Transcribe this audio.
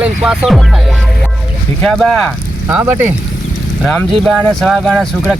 લઈને પાછો ન થાય. ભીખાબા. હા બટી. રામજીબા અને સવાબાના છોકરા.